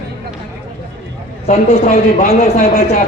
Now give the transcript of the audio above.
संतोषरावजी बांगर साहेबांच्या.